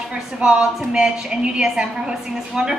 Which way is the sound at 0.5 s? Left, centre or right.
Centre.